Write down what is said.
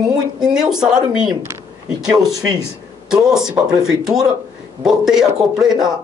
Nem um salário mínimo. E que eu fiz? Trouxe para a prefeitura, botei, acoplei na